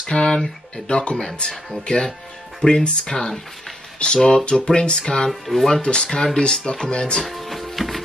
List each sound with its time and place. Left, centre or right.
0.0 s a sound: left
0.8 s speech: left
1.1 s speech: centre
2.6 s speech: centre
5.3 s speech: centre
5.7 s speech: left
7.2 s music: centre